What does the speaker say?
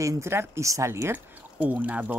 Entrar y salir. 1, 2.